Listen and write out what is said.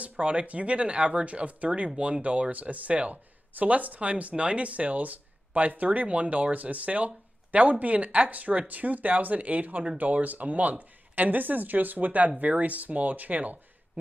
Product, you get an average of $31 a sale. So let's times 90 sales by $31 a sale. That would be an extra $2,800 a month. And this is just with that very small channel.